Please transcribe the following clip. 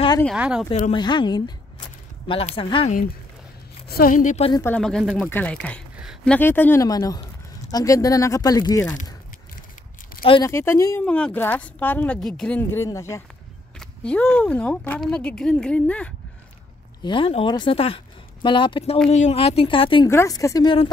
Haring araw pero may hangin. Malakas ang hangin. So hindi pa rin pala magandang magkalaykay. Nakita nyo naman oh, ang ganda na ng kapaligiran. Ay, nakita nyo yung mga grass, parang nagi-green-green na siya. Yun, no? Parang nagi-green-green na. Yan, oras na ta. Malapit na uli yung ating cutting grass kasi meron.